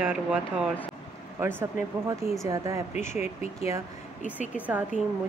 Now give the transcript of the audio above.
हुआ था और सबने बहुत ही ज़्यादा अप्रिशिएट भी किया। इसी के साथ ही।